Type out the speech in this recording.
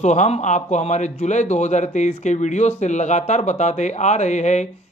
तो हम आपको हमारे जुलाई 2023 के वीडियो से लगातार बताते आ रहे हैं।